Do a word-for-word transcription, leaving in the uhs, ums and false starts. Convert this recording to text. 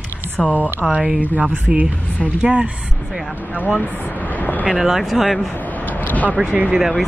So I, we obviously said yes. So yeah, a once in a lifetime opportunity that we